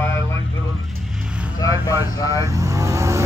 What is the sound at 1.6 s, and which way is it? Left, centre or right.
Vehicle, centre.